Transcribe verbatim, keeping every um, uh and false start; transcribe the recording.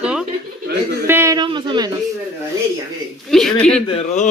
Pero más o menos. Valeria, miren. Gente, Rodolfo.